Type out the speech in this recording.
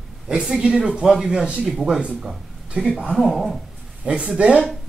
X 길이를 구하기 위한 식이 뭐가 있을까? 되게 많어. X 대.